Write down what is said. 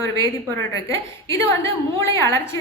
ஒரு வேதிப்பொருள் இருக்கு. இது வந்து மூளை அழற்சியை